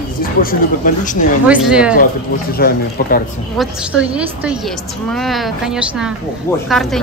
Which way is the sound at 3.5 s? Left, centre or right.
Centre.